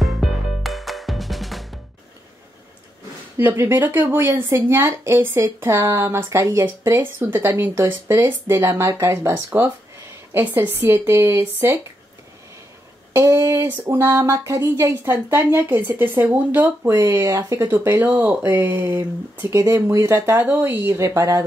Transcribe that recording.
Lo primero que os voy a enseñar es esta mascarilla express, un tratamiento express de la marca Schwarzkopf. Es el 7 Sec. Es una mascarilla instantánea que en 7 segundos pues hace que tu pelo se quede muy hidratado y reparado.